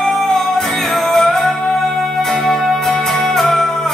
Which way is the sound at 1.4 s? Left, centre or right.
Centre.